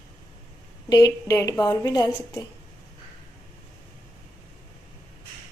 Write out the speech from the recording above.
1.5-1.5 bowl भी डाल सकते हैं।